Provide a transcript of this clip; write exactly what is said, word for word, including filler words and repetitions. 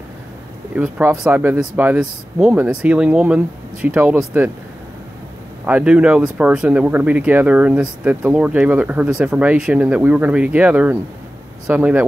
It was prophesied by this by this woman, this healing woman. She told us that I do know this person, that we're gonna be together, and this that the Lord gave other, her this information, and that we were gonna be together. And suddenly that